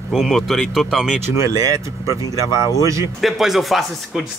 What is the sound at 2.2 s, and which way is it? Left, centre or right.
Speech, left.